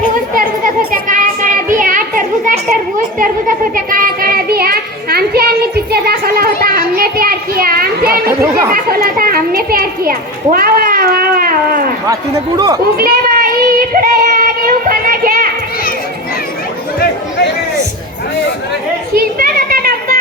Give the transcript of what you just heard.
टरबूजात होत्या काळ्या काळ्या बिया, टरबुजात टरबूज, टरबुजात होत्या काळ्या काळ्या बिया. आमच्या यांनी पिक्चर दाखवला होता हमने प्यार किया. आमच्या यांनी पिक्चर दाखवला होता हमने प्यार किया. वा वा वा वा वा वा. उगले बाई, इकडे या आणि उखाणा घ्या. शिल्पात आता डब्बा.